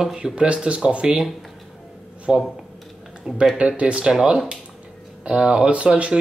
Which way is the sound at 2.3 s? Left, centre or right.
Centre.